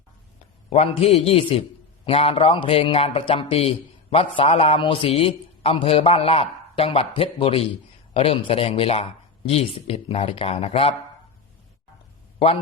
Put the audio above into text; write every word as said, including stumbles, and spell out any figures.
วันที่ ยี่สิบ งานร้องเพลงงานประจำปี วัดศาลาโมสีอำเภอบ้านลาด จังหวัดเพชรบุรี เริ่มแสดงเวลา ยี่สิบเอ็ด นาฬิกานะครับ วัน